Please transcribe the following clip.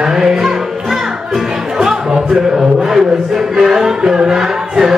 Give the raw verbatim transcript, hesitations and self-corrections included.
บอกเธอเอาไว้ว่าฉันนั้นก็รักเธอ